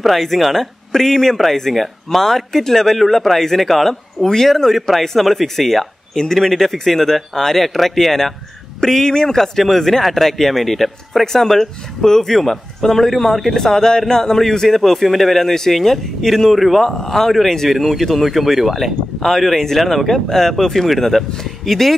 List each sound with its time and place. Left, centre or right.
0.0 s a man's voice: centre
0.9 s a man's voice: centre
9.4 s a man's voice: centre
16.5 s a man's voice: centre
16.8 s a man's voice: centre
17.3 s a man's voice: centre